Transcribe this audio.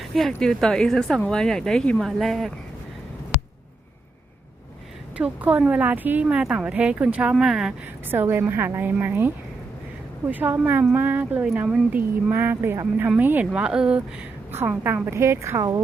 อยากอยู่ต่ออีกสัก2 วันอยากได้หิมะแรก ทุกคนเวลาที่มาต่างประเทศคุณชอบมา survey มหาลัยไหม ครูชอบมามากเลยนะ มันดีมากเลยอะมันทำให้เห็นว่า เออ ของต่างประเทศเขา